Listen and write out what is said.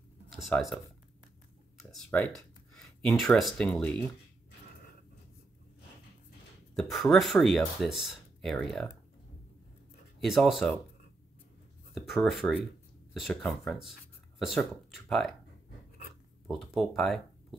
The size of this, right? Interestingly, the periphery of this area is also the periphery, the circumference of a circle, 2 pi. Pole to pole, pi, pole.